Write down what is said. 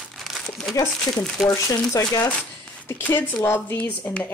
I guess chicken portions, I guess. The kids love these in the